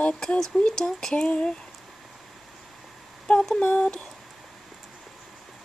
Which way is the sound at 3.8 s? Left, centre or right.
Centre.